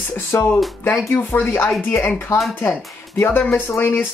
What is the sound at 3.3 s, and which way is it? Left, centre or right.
Speech, left.